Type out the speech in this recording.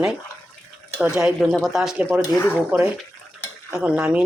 নাই। তো যাই হোক, ধনিয়া পাতা আসলে পরে দিয়ে দিব উপরে। এখন নামিয়ে।